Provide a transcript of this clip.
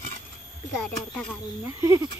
Tapi gak ada harta karunnya.